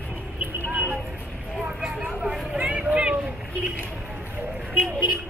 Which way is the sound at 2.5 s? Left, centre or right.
Right.